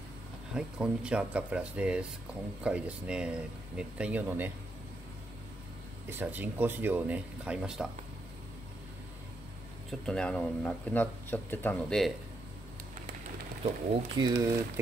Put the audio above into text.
はい、こんにちは、赤プラスです。今回ですね、熱帯魚のね、餌人工飼料をね、買いました。ちょっとね、なくなっちゃってたので、ちょっと応急って